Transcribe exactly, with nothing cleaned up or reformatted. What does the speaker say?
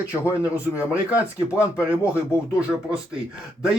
Чого я не розумію. Американський план перемоги був дуже простий. Дає.